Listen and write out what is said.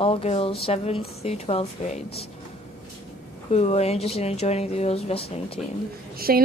All girls 7th through 12th grades who were interested in joining the girls wrestling team. Shayna.